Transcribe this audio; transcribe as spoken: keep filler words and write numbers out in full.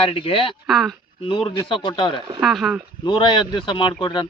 ಕಾರ್ಡ್ಗೆ ಹಾಂ ನೂರು ದಿವಸ ಕೊಟ್ಟವ್ರೆ. ಹಾಂ ಹಾಂ ನೂರೈವತ್ತು ದಿವಸ ಮಾಡ್ಕೊಡ್ರಿ ಅಂತ.